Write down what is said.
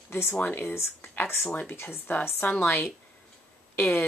This one is excellent because the sunlight is